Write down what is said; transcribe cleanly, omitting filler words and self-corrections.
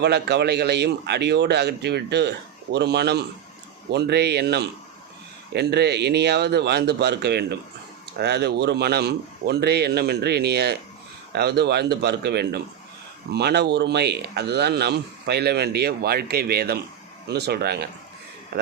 கவலைகளையும் அடியோடு அகற்றிவிட்டு ஒரு மனம் ஒன்றே எண்ணம் என்று இனியாவது வாழ்ந்து பார்க்க வேண்டும். அதாவது ஒரு மனம் ஒன்றே எண்ணம் என்று இனியாவது வாழ்ந்து பார்க்க வேண்டும். மன ஒருமை அதுதான் நாம் பயில வேண்டிய வாழ்க்கை வேதம்னு சொல்கிறாங்க.